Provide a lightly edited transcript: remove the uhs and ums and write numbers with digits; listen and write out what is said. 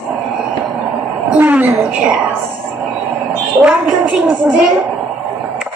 Email address. One good thing to do.